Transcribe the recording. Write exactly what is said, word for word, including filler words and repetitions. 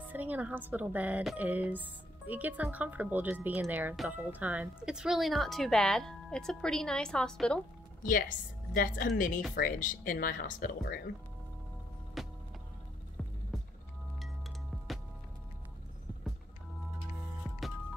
Sitting in a hospital bed is, it gets uncomfortable just being there the whole time. It's really not too bad. It's a pretty nice hospital. Yes, that's a mini fridge in my hospital room.